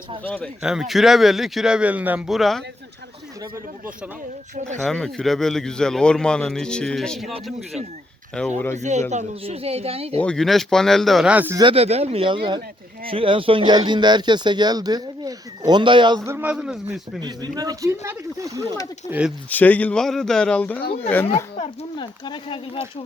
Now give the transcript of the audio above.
Mustafa Bey. Hem Kürebeli, Kürebeli'nden bura. Kürebeli burada sana. Hem Kürebeli güzel, ormanın içi. Keskin altı mı güzel? He, ora güzeldi. Şu Zeydan'ı O güneş paneli de var. Ha, size de değil mi? Yaz. Şu en son geldiğinde herkese geldi. Onda yazdırmadınız mı isminizi? Bilmedik, bilmedik, hiç duymadık. Şeygil vardı herhalde. Bunlar hep var bunlar. Karakagil var, şu.